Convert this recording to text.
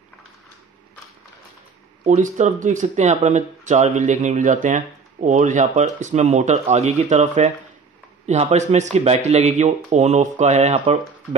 और इस तरफ देख सकते हैं यहाँ पर हमें 4 व्हील देखने को मिल जाते हैं। और यहाँ पर इसमें मोटर आगे की तरफ है, यहाँ पर इसमें इसकी बैटरी लगेगी, ऑन ऑफ का है। यहाँ पर।